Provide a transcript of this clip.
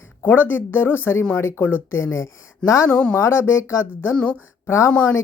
ಕೊಡದಿದ್ದರೂ ಸರಿ ಮಾಡಿಕೊಳ್ಳುತ್ತೇನೆ. ನಾನು ಮಾಡಬೇಕಾದದ್ದನ್ನು ಪ್ರಾಮಾಣಿಕ.